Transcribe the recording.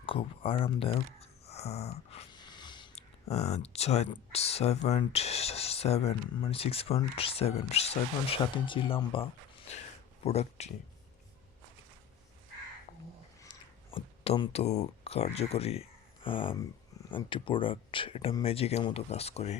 খুব আরামদায়ক। 6.7 মানে 6.7, 6.7 ইঞ্চি লম্বা প্রোডাক্টটি অত্যন্ত কার্যকরী একটি প্রোডাক্ট। এটা ম্যাজিকের মতো কাজ করে।